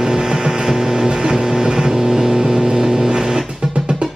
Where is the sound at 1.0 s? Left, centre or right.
Right.